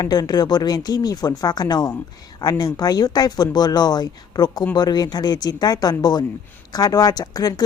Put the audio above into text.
เดินเรือบริเวณที่มีฝนฟ้าคะนอง อันหนึ่งพายุไต้ฝุ่นบัวลอยปกคลุมบริเวณทะเลจีนใต้ตอนบน คาดว่าจะเคลื่อนขึ้น